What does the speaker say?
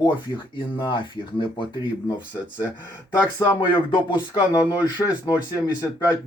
Пофіг і нафіг не потрібно все це. Так само, як допуска на 0,6, 0,75.